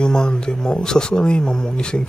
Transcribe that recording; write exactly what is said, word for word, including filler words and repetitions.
うまんで、もうさすがに今もうにせん。